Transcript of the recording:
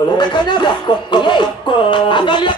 Umekanyaga. Angalia.